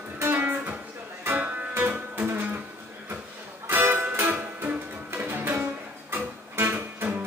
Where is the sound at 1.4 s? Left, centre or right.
Right.